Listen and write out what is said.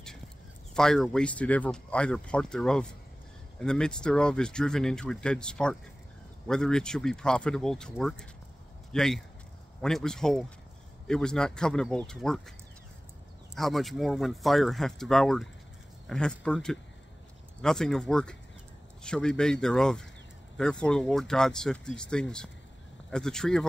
Fire wasted ever either part thereof, and the midst thereof is driven into a dead spark, whether it shall be profitable to work? Yea, when it was whole, it was not covenable to work. How much more when fire hath devoured and hath burnt it? Nothing of work shall be made thereof. Therefore the Lord God saith these things, as the tree of